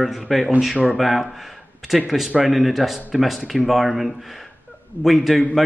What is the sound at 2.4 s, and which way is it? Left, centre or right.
Speech, centre.